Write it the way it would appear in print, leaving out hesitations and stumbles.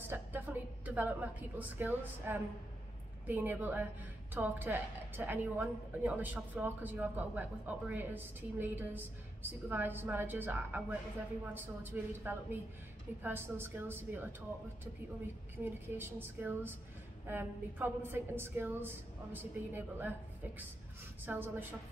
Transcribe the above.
It's definitely developed my people skills, being able to talk to anyone on the shop floor, because you have got to work with operators, team leaders, supervisors, managers. I work with everyone, so it's really developed me personal skills to be able to talk to people, my communication skills, my problem thinking skills, obviously being able to fix cells on the shop.